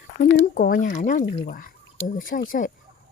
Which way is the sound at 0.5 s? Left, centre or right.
Left.